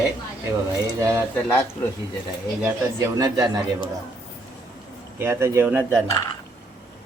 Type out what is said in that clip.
हे बघा, हे आता लास्ट प्रोसिजर आहे. हे आता जेवणात जाणार आहे. बघा, हे आता जेवणात जाणार.